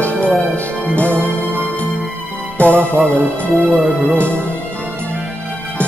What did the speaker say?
Solesmes, plaza del pueblo.